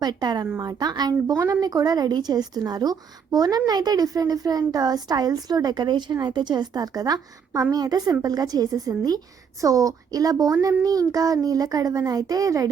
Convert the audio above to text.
పెట్టారనమాట. అండ్ బోనంని కూడా రెడీ చేస్తున్నారు. బోనంని అయితే డిఫరెంట్ డిఫరెంట్ స్టైల్స్లో డెకరేషన్ అయితే చేస్తారు కదా, మమ్మీ అయితే సింపుల్గా చేసేసింది. సో ఇలా బోనంని ఇంకా నీళ్ళ కడవని అయితే రెడీ.